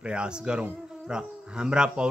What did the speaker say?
प्रयास गरौँ र हाम्रा।